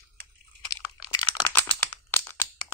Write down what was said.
(no speech)